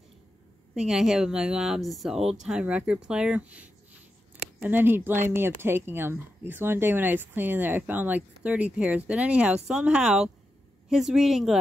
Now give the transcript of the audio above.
Thing I have in my mom's is the old-time record player. And then he'd blame me of taking them. Because one day when I was cleaning there, I found like 30 pairs. But anyhow, somehow, his reading glasses.